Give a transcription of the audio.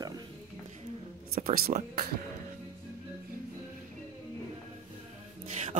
So it's the first look.